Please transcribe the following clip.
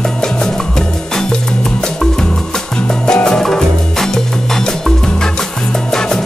(no speech)